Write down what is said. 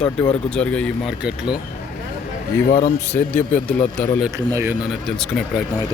30 వరకు జరిగే ఈ మార్కెట్లో ఈ వారం సేద్యపు ఎద్దుల ధరలు ఎట్లున్నాయి ఏందనేది తెలుసుకునే ప్రయత్నం అయితే.